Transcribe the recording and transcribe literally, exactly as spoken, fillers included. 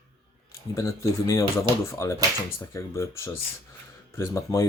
Nie będę tutaj wymieniał zawodów, ale patrząc tak jakby przez pryzmat mojej